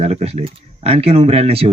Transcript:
झालं कसलं आणखीन उमऱ्याला.